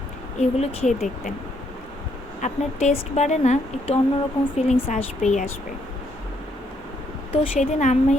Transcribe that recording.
এগুলো খেয়ে দেখবেন, আপনার টেস্ট বাড়ে না, একটু অন্যরকম ফিলিংস আসবেই আসবে। তো সেদিন আমি